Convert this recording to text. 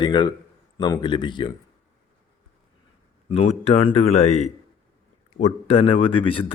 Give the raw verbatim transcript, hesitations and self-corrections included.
കാര്യങ്ങൾ നമുക്ക് ലഭിക്കും. നൂറ്റാണ്ടുകളായി ഒട്ടനവധി വിശുദ്ധ.